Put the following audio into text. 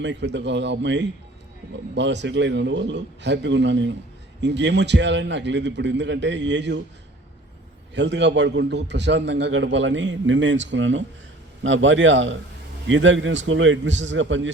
అమ్మాయికి పెద్ద అమ్మాయి బాగా సెటిల్ అయిన వాళ్ళు, హ్యాపీగా ఉన్నాను నేను. ఇంకేమో చేయాలని నాకు లేదు ఇప్పుడు, ఎందుకంటే ఏజ్ హెల్త్ కాపాడుకుంటూ ప్రశాంతంగా గడపాలని నిర్ణయించుకున్నాను. నా భార్య గీతా విజ్ఞాన్ స్కూల్లో అడ్మినిస్ట్రేటర్గా పనిచేసి.